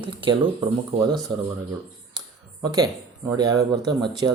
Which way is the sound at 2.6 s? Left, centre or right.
Centre.